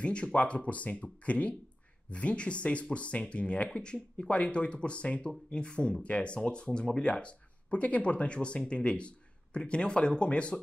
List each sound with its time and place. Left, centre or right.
0.0 s speech: left